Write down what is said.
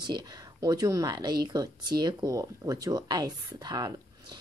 西，我就买了一个，结果我就爱死它了。